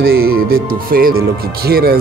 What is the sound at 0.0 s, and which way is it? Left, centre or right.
Speech, right.